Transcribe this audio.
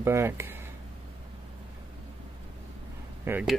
Back. Get.